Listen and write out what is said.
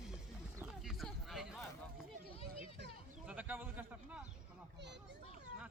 Це така велика штрафна.